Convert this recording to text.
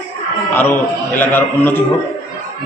আরও এলাকার উন্নতি হোক।